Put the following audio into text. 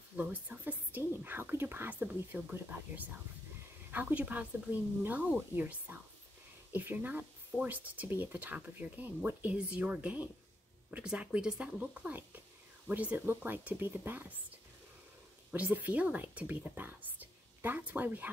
Low self-esteem. How could you possibly feel good about yourself? How could you possibly know yourself if you're not forced to be at the top of your game? What is your game? What exactly does that look like? What does it look like to be the best? What does it feel like to be the best? That's why we have